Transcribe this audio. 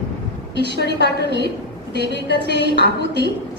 ঈশ্বরী পাটনির দেবীর কাছে এই আকুতি।